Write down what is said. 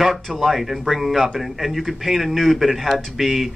Dark to light and bringing up, and you could paint a nude, but it had to be